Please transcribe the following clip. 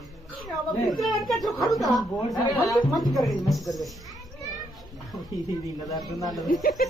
ఫ్రిడ్జ్లో పెట్టుకొచ్చి కడుగుతా. మంచి కరిగేది, మంచి కరిగేది. ఇది ఇంకా.